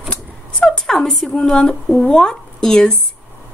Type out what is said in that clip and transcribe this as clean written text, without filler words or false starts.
So tell me, segundo ano, what is